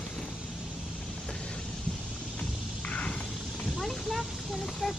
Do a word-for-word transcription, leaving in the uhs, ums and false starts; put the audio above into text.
What is next to the